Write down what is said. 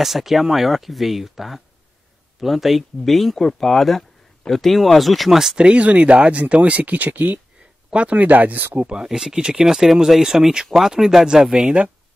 Essa aqui é a maior que veio, tá? Planta aí bem encorpada. Eu tenho as últimas 3 unidades, então esse kit aqui, 4 unidades, desculpa. Esse kit aqui nós teremos aí somente 4 unidades à venda.